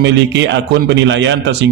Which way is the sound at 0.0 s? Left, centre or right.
Right.